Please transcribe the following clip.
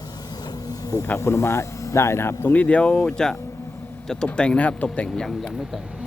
ปลูกผักผลไม้ได้นะครับ ตรงนี้เดี๋ยวจะตกแต่งนะครับ ตกแต่งยังไม่แต่ง